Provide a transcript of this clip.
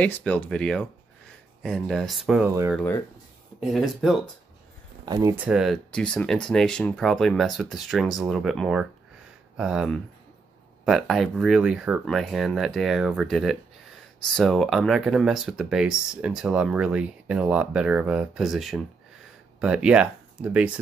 Bass build video, and spoiler alert, it is built. I need to do some intonation, probably mess with the strings a little bit more. But I really hurt my hand that day, I overdid it. So I'm not going to mess with the bass until I'm really in a lot better of a position. But yeah, the bass